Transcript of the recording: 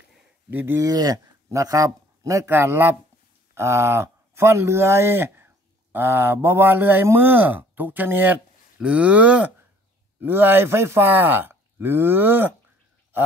ดีๆ นะครับ ในการลับฟันเลื่อย บ่ว่าเลื่อยมือทุกชนิด หรือเลื่อยไฟฟ้า หรือ